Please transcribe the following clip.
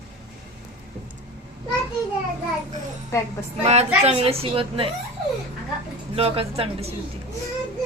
Pack बस. माझं चांगलं शिवत नाही, लोकांचं चांगलं शिवते.